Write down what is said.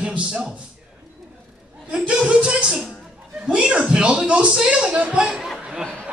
Himself. And dude, who takes a wiener pill to go sailing on bike?